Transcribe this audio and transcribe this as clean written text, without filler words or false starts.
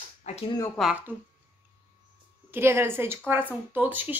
Aqui no meu quarto. Queria agradecer de coração todos que